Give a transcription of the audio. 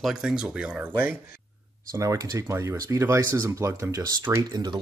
Plug things, we'll be on our way. So now I can take my USB devices and plug them just straight into the